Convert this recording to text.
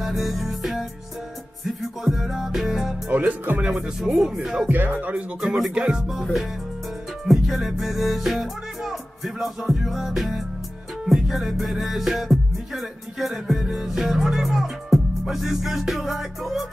Oh, this is coming in with the smoothness. Okay, I thought he was gonna come with the gangster. Nickel les PDG, vive l'argent du raté. Nickel les PDG, nickel les PDG. Moi j'ai ce que je te raconte.